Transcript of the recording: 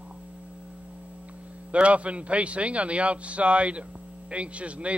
They're off and pacing on the outside. Anxious Native.